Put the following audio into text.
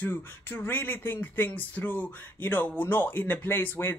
To really think things through, not in a place where